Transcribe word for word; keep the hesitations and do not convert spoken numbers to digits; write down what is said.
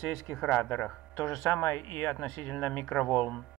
Полицейских радарах. То же самое и относительно микроволн.